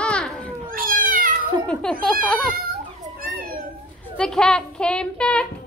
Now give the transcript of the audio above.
The cat came back.